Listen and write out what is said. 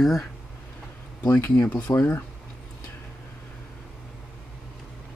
Here, blanking amplifier.